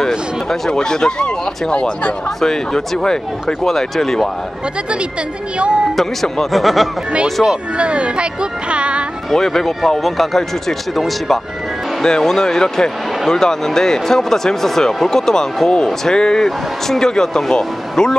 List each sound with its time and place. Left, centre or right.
0.5 s speech: centre
5.9 s speech: centre
6.5 s speech: centre
7.7 s speech: right
9.3 s speech: centre
12.0 s speech: centre